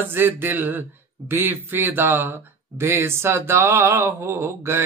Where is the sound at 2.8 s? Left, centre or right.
Right.